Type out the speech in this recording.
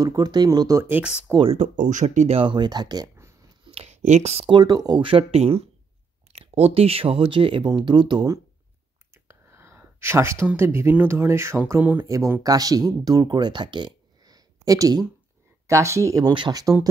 দূর করতেই মূলত এক্সকোল্ড ঔষধটি দেওয়া হয়ে থাকে। এক্সকোল্ড ঔষধটি অতি সহজে এবং দ্রুত শ্বাসতন্ত্রে বিভিন্ন ধরনের সংক্রমণ এবং কাশি দূর করে থাকে। এটি কাশি এবং শ্বাসতন্ত্রের।